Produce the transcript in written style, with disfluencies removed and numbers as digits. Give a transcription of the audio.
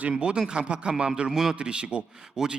모든 강팍한 마음들을 무너뜨리시고 오직